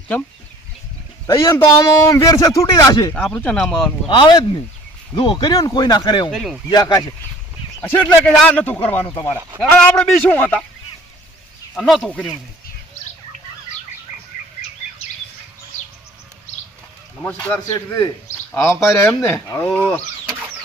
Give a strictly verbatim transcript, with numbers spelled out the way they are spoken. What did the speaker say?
ચમ? તૈયન તો આમ આમ વેર છે, તૂટી જશે. આપણું ચા નામ આવવાનું? આવે જ નહીં. જો કર્યું ને કોઈ ના કરે હું. કર્યું. યા કાશે આ એટલે કે આ નતું કરવાનું તમારે. હવે આપણે બી શું હતા, આ નતું કર્યું છે. નમસ્કાર શેઠજી. આવતા રહ્યા એમ ને? આવો.